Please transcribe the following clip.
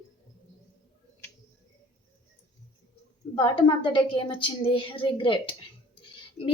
Bottom of the deck ఏమొచ్చింది? Regret.